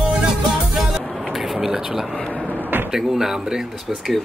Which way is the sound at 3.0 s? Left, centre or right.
Centre.